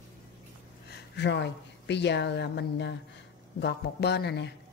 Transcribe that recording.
Rồi bây giờ mình gọt một bên rồi nè.